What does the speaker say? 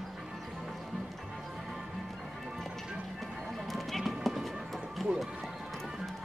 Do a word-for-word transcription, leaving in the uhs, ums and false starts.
Sepuluh.